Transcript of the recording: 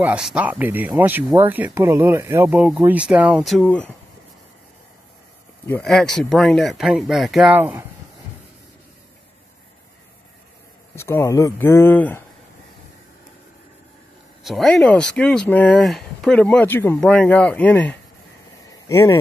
I stopped it at. Once you work it, put a little elbow grease down to it. You'll actually bring that paint back out. It's gonna look good. So ain't no excuse, man. Pretty much you can bring out any